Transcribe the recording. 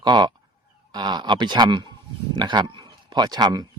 ก็ เอาไปชำ นะครับเพาะชำ